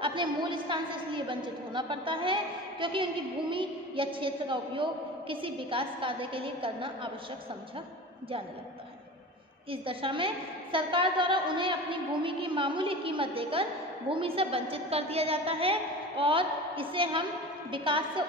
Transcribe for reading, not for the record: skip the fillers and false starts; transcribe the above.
अपने मूल स्थान से इसलिए वंचित होना पड़ता है क्योंकि उनकी भूमि या क्षेत्र का उपयोग किसी विकास कार्य के लिए करना आवश्यक समझा जाने लगता है। इस दशा में सरकार द्वारा उन्हें अपनी भूमि की मामूली कीमत देकर भूमि से वंचित कर दिया जाता है और इसे हम विकास से।